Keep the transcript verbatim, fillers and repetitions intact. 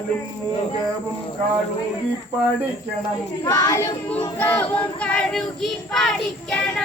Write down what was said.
മുഖവും കഴുകി പഠിക്കണം. കാലും മുഖവും കഴുകി പഠിക്കണം.